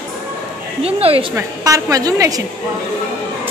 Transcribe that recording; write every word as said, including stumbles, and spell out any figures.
जाउँ न उयसमा पार्कमा जाउँ न एकछिन।